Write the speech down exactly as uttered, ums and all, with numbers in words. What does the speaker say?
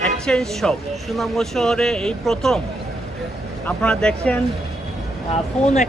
Exchange shop Sunamganj শহরে এই প্রথম আপনারা দেখছেন ফোন।